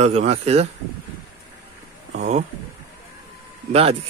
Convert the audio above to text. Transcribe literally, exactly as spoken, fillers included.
يا جماعة كده اهو. بعد.